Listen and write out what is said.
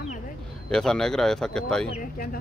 Esa negra, esa que está ahí.